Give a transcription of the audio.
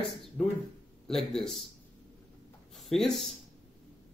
Let's do it like this. Face.